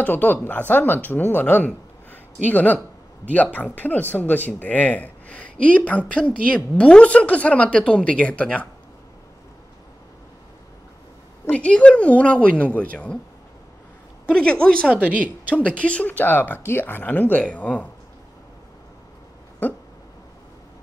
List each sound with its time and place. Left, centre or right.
0.0 s speech: left
11.5 s speech: centre
14.2 s speech: centre
14.9 s a woman's voice: centre
15.8 s speech: centre